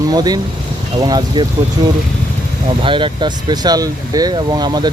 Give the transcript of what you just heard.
জন্মদিন এবং আজকে প্রচুর ভাইয়ের একটা স্পেশাল ডে এবং আমাদের।